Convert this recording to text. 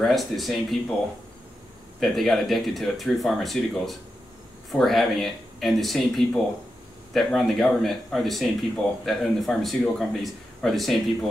Arrest the same people that they got addicted to it through pharmaceuticals for having it, and the same people that run the government are the same people that own the pharmaceutical companies, are the same people.